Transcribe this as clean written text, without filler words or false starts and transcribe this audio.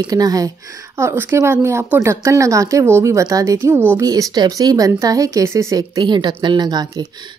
सेकना है। और उसके बाद मैं आपको ढक्कन लगा के वो भी बता देती हूँ, वो भी इस टाइप से ही बनता है, कैसे सेकते हैं ढक्कन लगा के।